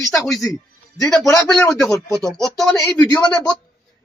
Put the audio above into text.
জিনিসটা কইছি যে এটা বরাক ভ্যালির মধ্যে প্রথম। বর্তমানে এই ভিডিও মানে বহুত।